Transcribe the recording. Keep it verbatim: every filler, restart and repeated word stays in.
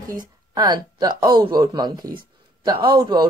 And the Old World monkeys. The Old World